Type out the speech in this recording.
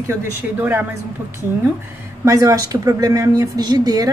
Que eu deixei dourar mais um pouquinho, mas eu acho que o problema é a minha frigideira.